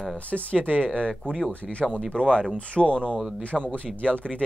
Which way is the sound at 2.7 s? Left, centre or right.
Left.